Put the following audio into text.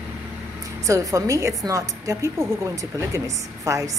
So for me, it's not, there are people who go into polygamous 5,